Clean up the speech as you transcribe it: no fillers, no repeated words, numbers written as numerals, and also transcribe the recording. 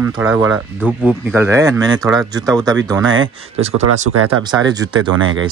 थोड़ा बड़ा धूप वूप निकल रहा है। मैंने थोड़ा जूता वूता भी धोना है तो इसको थोड़ा सुखाया था, अब सारे जूते धोना है गाइस।